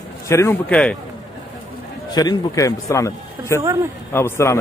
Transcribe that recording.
شارينهم بكام؟ شارين بكام؟ بالصلاة على النبي. بتصورنا؟ آه بالصلاة على النبي.